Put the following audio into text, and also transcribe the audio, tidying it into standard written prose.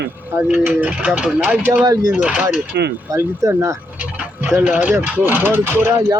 అది అప్పుడు నాలుగే పలిగింది ఒకసారి. పలిగితే నా తెల్ల అదే కోడి కూర.